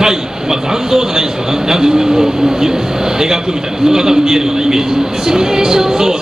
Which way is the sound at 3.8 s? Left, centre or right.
Right.